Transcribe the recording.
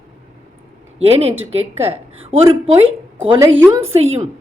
ஏன் என்று கேட்க, ஒரு பொய் கொலையும் செய்யும்.